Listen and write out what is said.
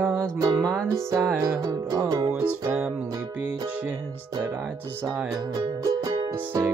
My mind desired. Oh, it's family beaches that I desire. I say.